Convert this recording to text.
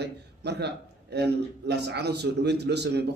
Marka Laascaanood soo dhaweynta loo sameeyey.